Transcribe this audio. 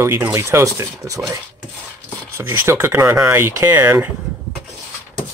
Evenly toasted this way. So if you're still cooking on high, you can.